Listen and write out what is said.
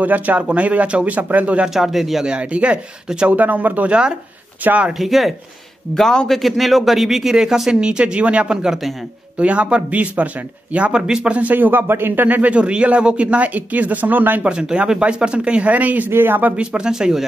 2004 को, नहीं तो यहाँ 24 अप्रैल 2004 दे दिया गया है, ठीक है। तो 14 नवंबर 2004, ठीक है। गांव के कितने लोग गरीबी की रेखा से नीचे जीवन यापन करते हैं? तो यहाँ पर 20%, यहाँ पर 20% सही होगा, बट इंटरनेट में जो रियल है वो कितना है 21.9%, तो यहाँ पे 22% कहीं है नहीं, इसलिए यहाँ पर 20% सही हो जाएगा।